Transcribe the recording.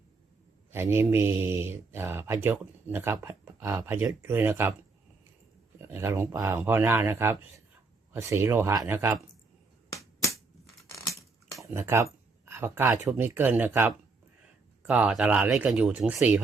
แต่นี้มี พระยศนะครับ พระยศด้วยนะครับ นะครับหลวงพ่อหน้านะครับ พระศรีโลหะนะครับ นะครับปากกาชุบนิกเกิลนะครับ ก็ตลาดเล่นกันอยู่ถึง